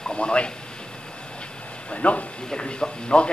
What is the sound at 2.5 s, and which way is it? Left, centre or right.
Speech, left.